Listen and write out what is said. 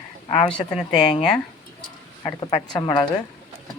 ആവശ്യത്തിന് തേങ്ങ, അടുത്ത് പച്ചമുളക്.